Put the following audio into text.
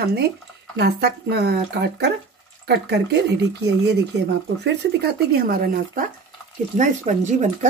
हमने नाश्ता काट कर कट करके रेडी किया। ये देखिए, हम आपको फिर से दिखाते हैं कि हमारा नाश्ता कितना स्पंजी बनकर।